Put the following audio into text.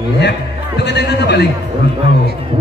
Ya, itu kita kembali untuk.